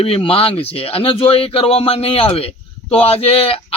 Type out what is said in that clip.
એવી માંગ છે. અને જો એ કરવામાં નહીં આવે તો આજે